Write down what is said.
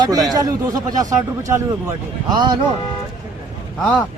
गुवाहाटी चालू 250-60 रुपये चालू है गुवाहाटी। हाँ हेलो, हाँ।